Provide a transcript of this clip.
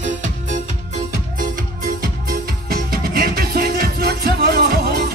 E.